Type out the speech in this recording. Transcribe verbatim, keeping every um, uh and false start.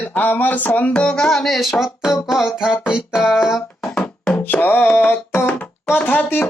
আমার ছন্দ গানে সত্য কথা তিতা, সত্য কথা তিতা।